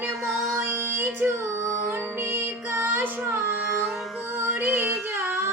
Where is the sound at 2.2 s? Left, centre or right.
Right.